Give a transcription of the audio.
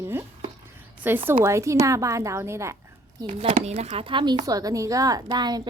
สวยๆที่หน้าบ้านดาวนี่แหละ หินแบบนี้นะคะ ถ้ามีสวยกว่านี้ก็ได้ไม่เป็น